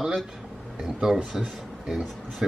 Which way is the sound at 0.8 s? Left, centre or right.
Centre.